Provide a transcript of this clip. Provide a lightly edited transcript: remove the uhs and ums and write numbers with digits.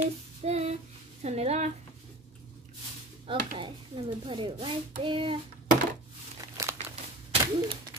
Turn it off. Okay, let me put it right there.